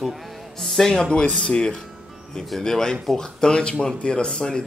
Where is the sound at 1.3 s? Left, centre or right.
Left.